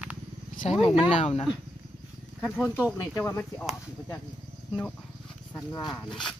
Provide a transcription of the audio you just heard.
ใช้หมกมันเน่านะ คันฝนตกนี่จะว่ามันสิออกอยู่บ่จัก เนาะ ฉันว่านะ